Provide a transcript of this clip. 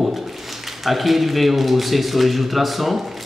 Outro. Aqui ele vem os sensores de ultrassom.